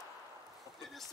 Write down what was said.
Dit is